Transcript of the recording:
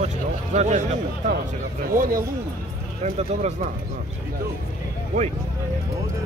Znači, tamo će ga preći. On je lud. Premda dobro zna, znaš. Oj!